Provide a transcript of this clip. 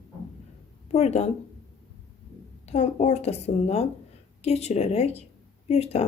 Buradan tam ortasından geçirerek bir tane.